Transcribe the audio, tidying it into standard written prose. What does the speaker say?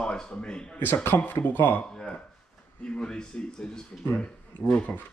Size for me. It's a comfortable car. Yeah. Even with these seats, they just feel great. Real comfortable.